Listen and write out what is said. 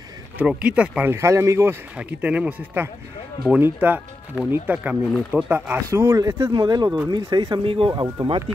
Troquitas para el jale, amigos. Aquí tenemos esta bonita, bonita camionetota azul. Este es modelo 2006, amigo, automático.